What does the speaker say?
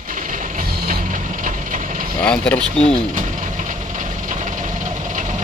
Mantap bosku.